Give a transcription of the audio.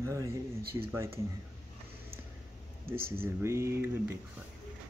Her and she's biting him. This is a really big fight.